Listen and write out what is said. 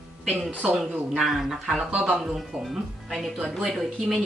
เป็นทรงอยู่นานนะคะ แล้วก็บำรุงผมไปในตัวด้วยโดยที่ไม่